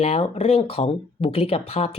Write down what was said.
แล้วเรื่องของบุคลิกภาพ